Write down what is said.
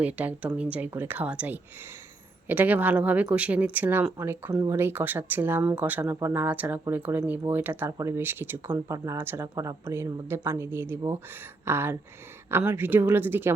এটা একদম এনজয় করে খাওয়া যায়। এটাকে ভালোভাবে কষিয়ে নিচ্ছিলাম, অনেকক্ষণ ধরেই কষাচ্ছিলাম। কষানোর পর নাড়াচাড়া করে করে নিব এটা। তারপরে বেশ কিছুক্ষণ পর নাড়াচাড়া করার পরে এর মধ্যে পানি দিয়ে দিব। আর আমার ভিডিওগুলো যদি কেমন